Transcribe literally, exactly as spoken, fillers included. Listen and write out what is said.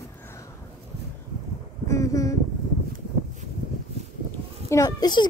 Mm-hmm. You know, this is.